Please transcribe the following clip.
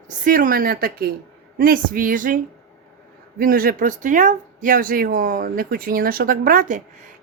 Сир у мене такий не свіжий, він уже простояв, я вже його не хочу ні на що так брати.